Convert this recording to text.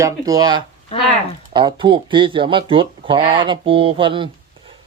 ยมตัว ค่ะ ธูปที่เสียมาจุด ขอน้ำปูเพิ่น